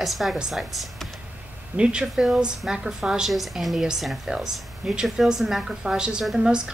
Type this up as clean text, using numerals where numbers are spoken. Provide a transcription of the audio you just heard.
As phagocytes. Neutrophils, macrophages, and eosinophils. Neutrophils and macrophages are the most